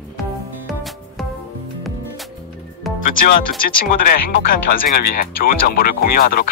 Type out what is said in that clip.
두찌와 두찌 친구들의 행복한 견생을 위해 좋은 정보를 공유하도록.